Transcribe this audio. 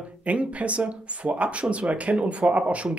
Engpässe vorab schon zu erkennen und vorab auch schon